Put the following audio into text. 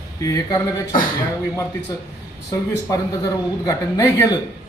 ते हे करण्यापेक्षा या इमारतीचं 26पर्यंत जर उद्घाटन नाही केलं.